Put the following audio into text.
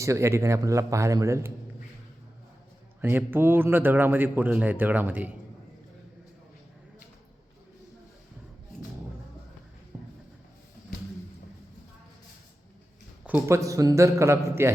या ठिकाणी आपल्याला पाहायला मिळेल आणि हे पूर्ण दगडामध्ये कोरलेलं आहे, दगडामध्ये. खूपच सुंदर कलाकृती आहे.